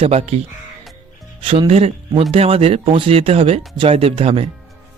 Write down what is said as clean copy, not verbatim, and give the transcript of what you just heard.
বাকি। সন্ধ্যের মধ্যে আমাদের পৌঁছে যেতে হবে জয়দেব ধামে।